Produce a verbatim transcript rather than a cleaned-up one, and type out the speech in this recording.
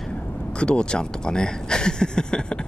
工藤ちゃんとかね。